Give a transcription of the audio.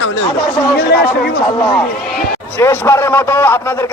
শেষবারের মতো আপনাদের।